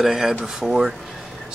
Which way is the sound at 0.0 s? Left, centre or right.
Centre.